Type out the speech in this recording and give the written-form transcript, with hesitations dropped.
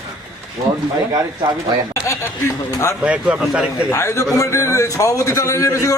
আয়োজক কমিটির সভাপতি টানাইলে বেশি।